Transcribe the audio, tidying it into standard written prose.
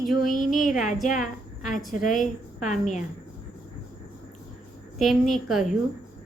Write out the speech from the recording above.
જોઈને રાજા આશ્ચર્ય પામ્યા. તેમણે કહ્યું.